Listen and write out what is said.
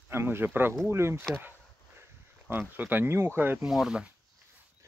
А мы же прогуливаемся. Он что-то нюхает морда.